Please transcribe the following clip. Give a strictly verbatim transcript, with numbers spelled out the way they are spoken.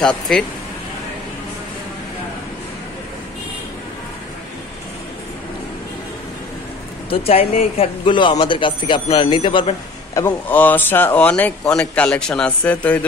সাত ফিট। তো চাইলে এই খাটগুলো আমাদের কাছ থেকে আপনারা নিতে পারবেন এবং অনেক অনেক কালেকশন আছে। তো।